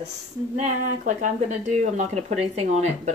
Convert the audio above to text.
A snack like I'm gonna do. I'm not gonna put anything on it, but